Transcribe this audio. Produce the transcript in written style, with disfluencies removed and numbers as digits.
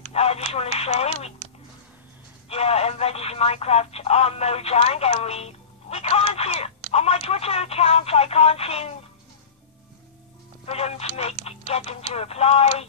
I just want to say we invented Minecraft on Mojang, and we can't see on my Twitter account. I can't seem for them to get them to reply.